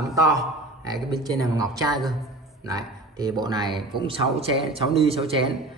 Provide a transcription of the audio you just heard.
To. Đấy, cái bên trên này là ngọc trai cơ. Đấy, thì bộ này cũng 6 chén, 6 ly 6 chén.